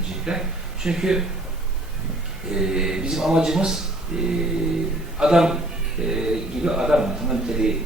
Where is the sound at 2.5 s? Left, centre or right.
Right.